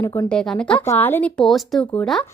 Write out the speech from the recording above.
అనుకుంటే కనుక పాలని పోస్తూ కూడా.